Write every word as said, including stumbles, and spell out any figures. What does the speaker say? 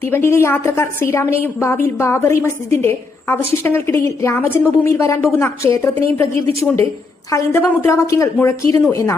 തീവണ്ടിയിലെ യാത്രക്കാർ ശ്രീരാമനെയും ഭാവിയിൽ ബാബറി മസ്ജിദിന്റെ അവശിഷ്ടങ്ങൾക്കിടയിൽ രാമജന്മഭൂമിയിൽ വരാൻ പോകുന്ന ക്ഷേത്രത്തിനെയും പ്രകീർത്തിച്ചുകൊണ്ട് ഹൈന്ദവ മുദ്രാവാക്യങ്ങൾ മുഴക്കിയിരുന്നു എന്നാണ്.